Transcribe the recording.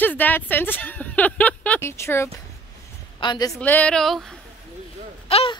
His dad sent a trip on this little. Oh.